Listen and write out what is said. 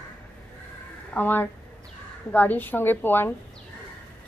আমার গাড়ির সঙ্গে পোয়ান।